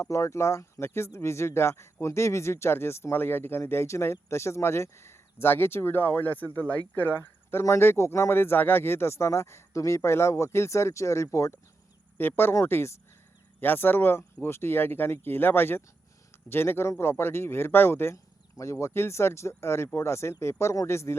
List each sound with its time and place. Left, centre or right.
0.0 s speech: left
12.1 s speech: left